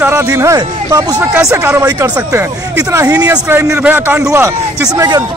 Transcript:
विचाराधीन है, तो आप उसमें कैसे कार्रवाई कर सकते हैं? इतना हीनियस क्राइम निर्भया कांड हुआ जिसमें कि